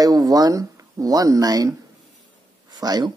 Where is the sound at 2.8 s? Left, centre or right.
Right.